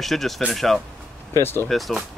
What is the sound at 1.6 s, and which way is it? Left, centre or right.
Speech, centre.